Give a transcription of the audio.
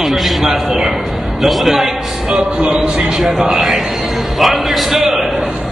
Platform. No one likes a clumsy Jedi. Understood.